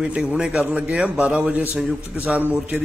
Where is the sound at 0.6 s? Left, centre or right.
Right.